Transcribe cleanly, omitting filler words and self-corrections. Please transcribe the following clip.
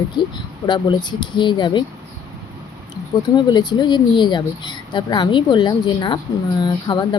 কি, ওরা বলেছে খেয়ে যাবে। প্রথমে বলেছিল যে নিয়ে যাবে, তারপর আমি বললাম যে না, খাবার দাবার।